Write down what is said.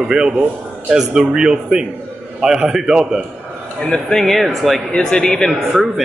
Available as the real thing. I highly doubt that. And the thing is, like, is it even proven?